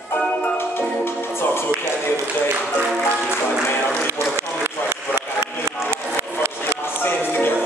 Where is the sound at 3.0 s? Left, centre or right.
Centre.